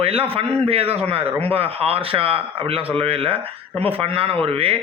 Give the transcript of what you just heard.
எல்லாம் ஃபன் வே தான் சொன்னார். ரொம்ப ஹார்ஷாக அப்படிலாம் சொல்லவே இல்லை. ரொம்ப ஃபன்னான ஒரு வே.